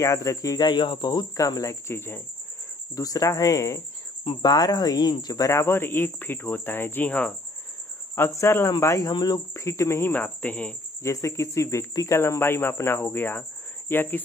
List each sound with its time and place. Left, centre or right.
0.0 s speech: left
1.3 s speech: left
1.9 s speech: left
3.0 s speech: left
4.5 s speech: left
5.8 s speech: left
7.1 s speech: left
8.3 s speech: left
9.5 s speech: left
11.0 s speech: left